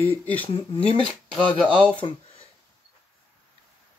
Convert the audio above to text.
Ich nehme es gerade auf und.